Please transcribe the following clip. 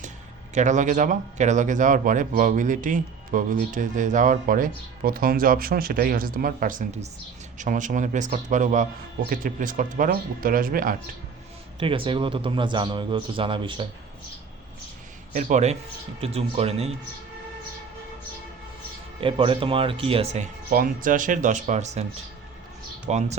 ক্যাটালগে যাবা, ক্যাটালগে যাওয়ার পরে প্রবাবিলিটিতে যাওয়ার পরে প্রথম যে অপশন সেটাই হচ্ছে তোমার পার্সেন্টেজ। সমান সমানে প্রেস করতে পারো বা ওক্ষেত্রে প্রেস করতে পারো, উত্তর আসবে 8। ঠিক আছে, এগুলো তো তোমরা জানো, এগুলো তো জানা বিষয়। এরপরে একটু জুম করে নেই। এরপরে তোমার কি আছে, 50-এর 10%, 50।